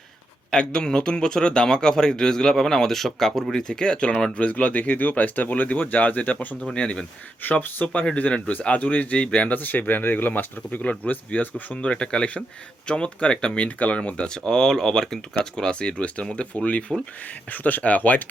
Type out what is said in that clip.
একদম নতুন বছরের ধামাকা অফারে ড্রেসগুলো পাবেন আমাদের সব কাপড় বিডি থেকে। চলুন আমরা ড্রেসগুলো দেখিয়ে দিব, প্রাইসটা বলে দিব, যার যেটা পছন্দ হবে নিয়ে নেবেন। সব সুপার হিট ডিজাইনের ড্রেস, আজুরি যেই ব্র্যান্ড আছে সেই ব্র্যান্ডের এগুলো মাস্টার কপিগুলো ড্রেস। বিয়াস খুব সুন্দর একটা কালেকশন, চমৎকার একটা মিন্ট কালারের মধ্যে আছে, অল ওভার কিন্তু কাজ করা আছে এই ড্রেসটার মধ্যে, ফুললি ফুল সুতা হোয়াইট।